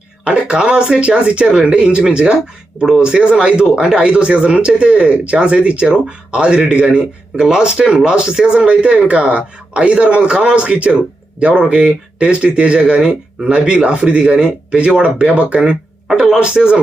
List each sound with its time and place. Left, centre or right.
0.3 s speech: right